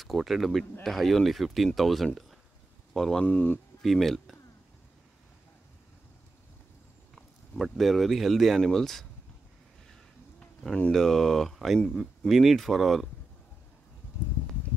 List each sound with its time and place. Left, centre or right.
0.0 s speech: centre
3.3 s speech: left
3.8 s speech: centre
7.6 s speech: centre
10.4 s a sound: centre
10.9 s speech: centre